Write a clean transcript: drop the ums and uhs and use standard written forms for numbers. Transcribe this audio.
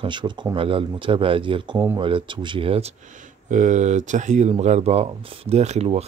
كنشكركم على المتابعة ديالكم وعلى التوجيهات. تحية للمغاربة في داخل.